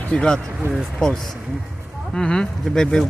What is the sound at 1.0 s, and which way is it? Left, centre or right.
Speech, centre.